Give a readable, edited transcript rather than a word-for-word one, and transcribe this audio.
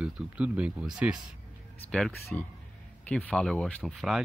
YouTube, tudo bem com vocês? Espero que sim. Quem fala é o Washington Frade.